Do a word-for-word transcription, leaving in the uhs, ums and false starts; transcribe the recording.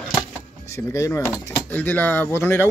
Se me cayó nuevamente. El de la botonera.